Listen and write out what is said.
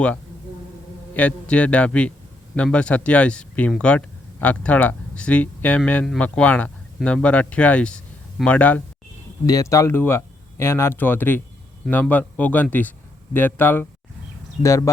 H J. Dabhi. Number 27, Bhimgadh Agthala, Shri M N. Makwana. Number 28, Madal Detalduva, N R. Chaudhary. Number 29, Detal Darbar.